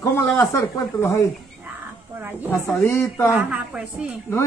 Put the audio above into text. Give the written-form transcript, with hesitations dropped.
¿Cómo la va a hacer? Cuéntelos ahí. Ah, por allí. Asadita. Ajá, pues sí.